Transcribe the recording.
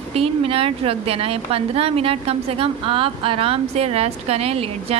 15 minute रख देना है। 15 मिनट कम से कम आप आराम से रेस्ट करें, लेट जाएं।